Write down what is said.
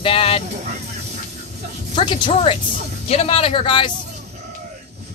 Bad. Frickin' turrets! Get them out of here, guys!